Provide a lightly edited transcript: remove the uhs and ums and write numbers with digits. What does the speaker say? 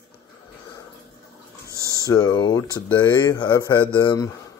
So today I've had them